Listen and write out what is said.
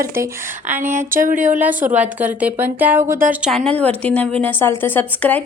करते आणि आजच्या व्हिडिओला सुरुवात करते. पण त्या अगोदर चॅनलवरती नवीन असाल तर सबस्क्राईब.